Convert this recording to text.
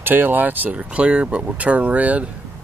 Tail lights that are clear but will turn red.